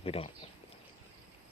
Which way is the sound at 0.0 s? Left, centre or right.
Left.